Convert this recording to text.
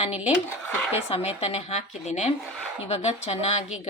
ನಾನಿಲ್ಲಿ ಸಿಪ್ಪೆ ಸಮೇತನೇ ಹಾಕಿದ್ದೀನಿ. ಇವಾಗ ಚೆನ್ನಾಗಿ.